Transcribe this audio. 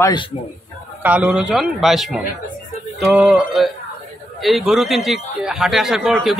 22 মণ। কালোর ওজন 22 মণ। তো এই গরু তিনটি হাটে আসার পর কেউ